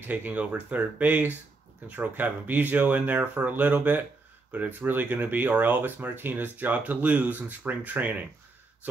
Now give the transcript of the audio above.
Taking over third base. Can throw Kevin Biggio in there for a little bit, but it's really going to be Orelvis Martinez's job to lose in spring training. So